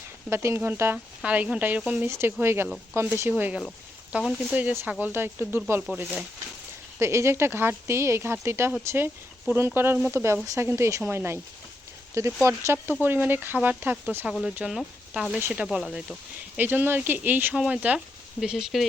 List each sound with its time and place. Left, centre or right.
0.3 s speech: right
1.2 s speech: centre
2.0 s speech: right
4.2 s speech: centre
4.9 s speech: right
7.0 s speech: right
10.4 s speech: right
14.4 s speech: centre
16.6 s speech: right
18.3 s speech: centre